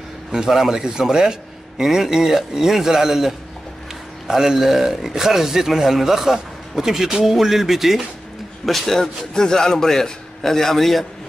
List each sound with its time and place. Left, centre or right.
0.3 s speech: centre
8.6 s a man's voice: centre